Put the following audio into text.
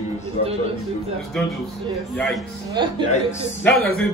It's JoJo's Pizza. It's JoJo's. Yes. Yikes. Yikes. That's what I said.